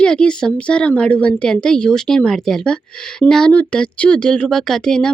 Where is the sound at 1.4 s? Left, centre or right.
Centre.